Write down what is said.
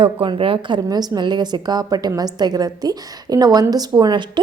ಹಾಕ್ಕೊಂಡ್ರೆ ಕರಿಬೇವು ಸ್ಮೆಲ್ಲಿಗೆ ಸಿಕ್ಕಾಪಟ್ಟೆ ಮಸ್ತಾಗಿರತ್ತಿ. ಇನ್ನು ಒಂದು ಸ್ಪೂನಷ್ಟು.